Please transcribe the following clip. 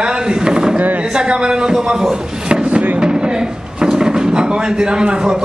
Andy, ¿y esa cámara no toma foto? Sí. Ah, pues ven, tírame una foto.